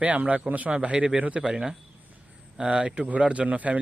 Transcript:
আমরা কোনো সময় বাইরে বের হতে পারি না একটু ঘোরার জন্য, ফ্যামিলি।